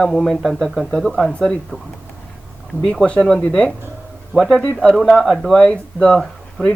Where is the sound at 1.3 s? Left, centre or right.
Centre.